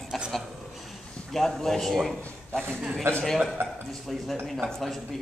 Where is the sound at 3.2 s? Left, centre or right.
Centre.